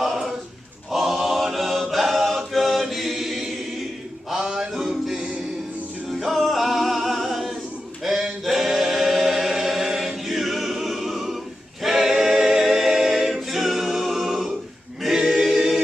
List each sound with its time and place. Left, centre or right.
0.0 s choir: centre
0.9 s chant: centre
4.3 s music: centre
5.1 s music: right
6.0 s music: centre
8.0 s choir: centre
11.8 s a capella: centre
15.1 s choir: centre